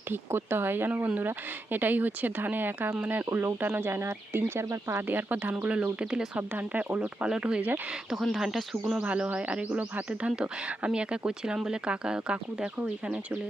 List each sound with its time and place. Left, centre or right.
0.1 s speech: right; by 6.4 s centre
6.5 s speech: right
7.3 s speech: centre
8.4 s speech: centre
9.0 s speech: right